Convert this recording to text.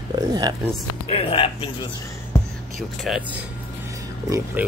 But it happens. It happens with cute cats when you play.